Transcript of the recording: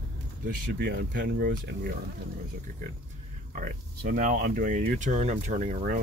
This should be on Penrose, and we are on Penrose. Okay, good. All right, so now I'm doing a U-turn. I'm turning around.